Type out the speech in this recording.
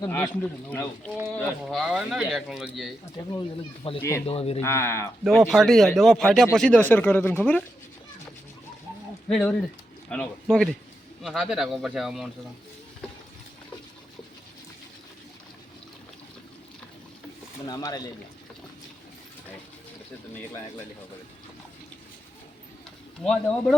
10 minute. 9. ઓહો, હવે નવી ટેકનોલોજી આવી. આ ટેકનોલોજી અલગ ભલે. 13. દવા વેરાઈ. હા. દવા ફાટી જાય, દવા ફાટ્યા પછી જ અસર કરે, તને ખબર હે? Red red. આનો. નોખી દે. હાથે રાખવો પડશે આવા માણસો તો. મને અમારે લઈ લે. પછી તમે એકલા એકલા લેવા પડે. હું આ દવા.